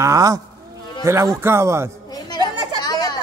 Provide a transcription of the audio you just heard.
Ah, ¿te la buscabas? Sí, me la buscaba.